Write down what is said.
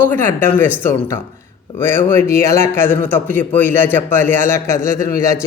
ఒకటి అడ్డం వేస్తూ ఉంటాం. అలా కాదు, నువ్వు తప్పు చెప్పు, ఇలా చెప్పాలి, అలా కాదు, లేదా నువ్వు ఇలా.